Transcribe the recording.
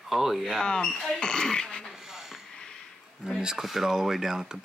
Oh, yeah. And then just clip it all the way down at the